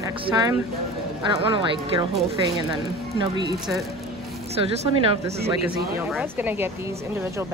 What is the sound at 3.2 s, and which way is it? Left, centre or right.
Speech, centre.